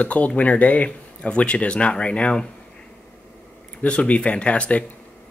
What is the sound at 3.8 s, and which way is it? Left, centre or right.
Speech, left.